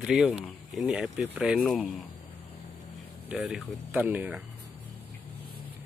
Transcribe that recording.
Ini Epipremnum dari hutan ya.